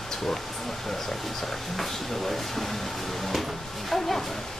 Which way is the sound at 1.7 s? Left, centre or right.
Centre.